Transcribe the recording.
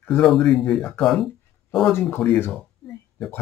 그 사람들이 이제 약간 떨어진 거리에서